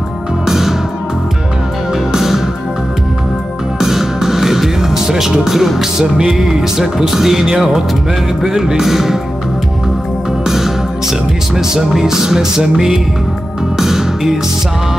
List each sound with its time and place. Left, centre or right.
0.5 s music: centre
2.1 s music: centre
3.8 s music: centre
10.4 s music: centre